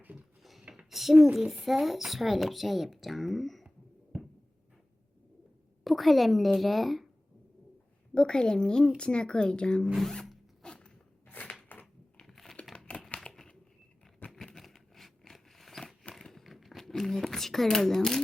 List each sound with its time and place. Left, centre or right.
0.9 s a sound: centre
1.2 s speech: centre
5.8 s speech: centre
8.1 s speech: centre
10.6 s zipper: centre
11.3 s a sound: left
12.1 s crumpling: centre
12.7 s crumpling: centre
13.3 s a sound: centre
16.1 s crumpling: centre